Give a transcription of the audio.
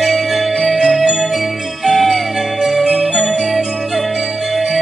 (no speech)